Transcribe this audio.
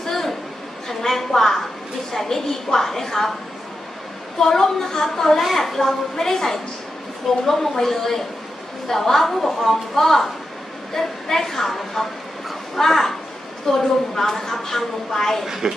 ซึ่งแข็งแรงกว่าติดแสงได้ดีกว่าด้วยครับ ตัวร่มนะครับ ตอนแรกเราไม่ได้ใส่โครงร่มลงไปเลย แต่ว่าผู้ปกครองก็ได้ข่าวนะครับ ว่าตัวโดมของเรานะครับ พังลงไป